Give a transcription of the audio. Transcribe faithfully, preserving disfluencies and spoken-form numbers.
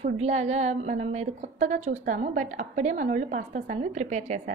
Food లాగా మనం ఏదో కొత్తగా చూస్తాము. బట్ అప్పుడే మన వాళ్ళు పాస్తాస్ అనేవి ప్రిపేర్ చేశారు.